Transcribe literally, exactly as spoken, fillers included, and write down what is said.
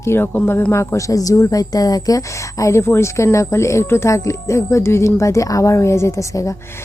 কীরকমভাবে মাকড়সার ঝুল পাইতে থাকে, আর এটা পরিষ্কার না করলে একটু থাকলে দেখবে দুই দিন বাদে আবার হয়ে যেতেছে গা।